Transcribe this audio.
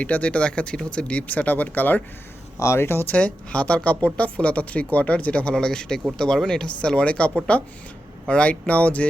এটা যেটা দেখাচ্ছি এটা হচ্ছে ডিপ সেটআপের কালার, আর এটা হচ্ছে হাতার কাপড়টা ফুল হাতা 3/4, যেটা ভালো লাগে সেটাই করতে পারবেন। এটা হচ্ছে সালোয়ারের কাপড়টা। রাইট now যে।